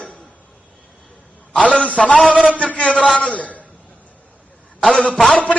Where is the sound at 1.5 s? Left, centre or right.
Left.